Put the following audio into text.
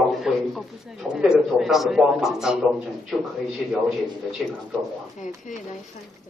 辉，从这个手上的光芒当中呢，就可以去了解你的健康状况。哎，可以来翻。